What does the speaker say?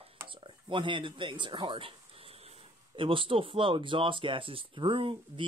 Sorry, one-handed things are hard. It will still flow exhaust gases through the